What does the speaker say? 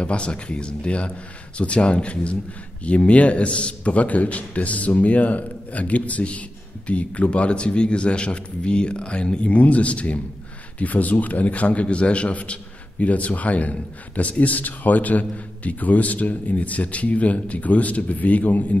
Wasserkrisen, der sozialen Krisen. Je mehr es bröckelt, desto mehr ergibt sich die globale Zivilgesellschaft wie ein Immunsystem, die versucht, eine kranke Gesellschaft wieder zu heilen. Das ist heute die größte Initiative, die größte Bewegung in